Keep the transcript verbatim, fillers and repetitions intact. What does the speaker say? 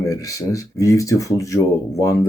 Verirsiniz. Viewtiful Joe, Wonder.